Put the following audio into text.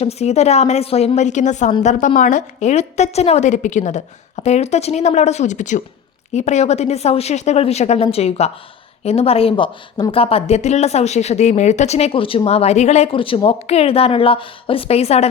സീതരാമനെ സ്വയംവരിക്കുന്ന സന്ദർഭമാണ് എഴുത്തച്ഛൻ അവതരിപ്പിക്കുന്നത്. അപ്പോൾ എഴുത്തച്ഛനെയും നമ്മളവിടെ സൂചിപ്പിച്ചു. ഈ പ്രയോഗത്തിന്റെ സവിശേഷതകൾ വിശകലനം ചെയ്യുക എന്ന് പറയുമ്പോൾ നമുക്ക് ആ പദ്യത്തിലുള്ള സവിശേഷതയും എഴുത്തച്ഛനെക്കുറിച്ചും ആ വരികളെക്കുറിച്ചും ഒക്കെ എഴുതാനുള്ള ഒരു സ്പേസ് അവിടെ.